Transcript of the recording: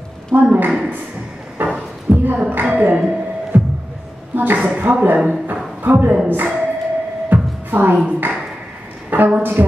One moment. You have a problem. Not just a problem. Problems. Fine. I want to go.